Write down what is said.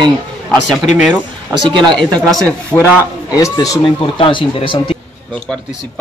Hacia primero, así que esta clase es de suma importancia, interesante. Los participantes.